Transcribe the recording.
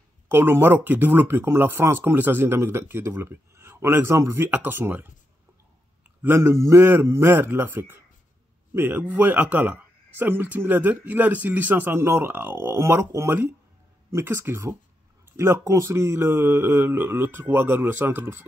Comme le Maroc qui est développé, comme la France, comme les États-Unis d'Amérique qui est développé. On a exemple vu Aka Soumaré, l'un des meilleurs maires de l'Afrique. Mais vous voyez Aka là, c'est un multimilliardaire, il a des licences en or au Maroc, au Mali. Mais qu'est-ce qu'il faut? Il a construit le truc Ouagadou, le centre.